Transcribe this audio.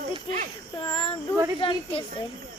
দুধ টানতেছে।